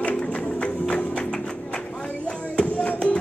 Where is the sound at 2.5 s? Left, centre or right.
Left.